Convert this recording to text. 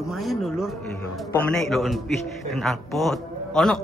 Lumayan lho, Lur. Iya. Apa meneh lho, ih, knalpot. Ono.